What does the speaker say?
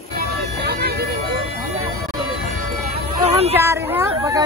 तो हम जा रहे हैं।